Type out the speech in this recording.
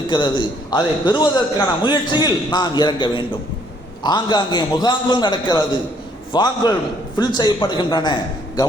இருக்கிறது. அதை பெறுவதற்கான முயற்சியில் நாம் இறங்க வேண்டும். ஆங்காங்கே முகாம்களும் நடக்கிறது, ஃபார்ம்கள் ஃபில் செய்யப்படுகின்றன.